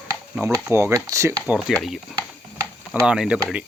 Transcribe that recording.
നമ്മൾ പുകച്ച് പുറത്തി അടിക്കും. അതാണ് ഇതിന്റെ പരിപാടി.